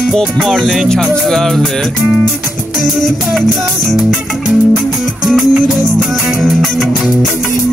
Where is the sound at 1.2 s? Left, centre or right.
Centre.